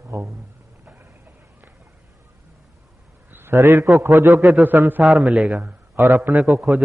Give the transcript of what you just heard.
ओम। शरीर को खोजोगे तो संसार मिलेगा और अपने को खोजो।